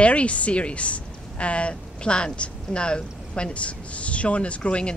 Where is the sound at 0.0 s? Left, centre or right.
Left.